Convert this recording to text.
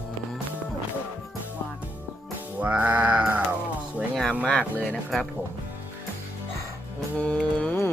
ว้าว สวยงามมากเลยนะครับผม